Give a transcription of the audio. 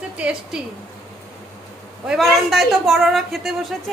Tasty. ওই বারান্দায় তো বড়রা খেতে বসেছে।